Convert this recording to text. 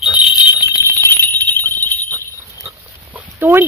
Tôi.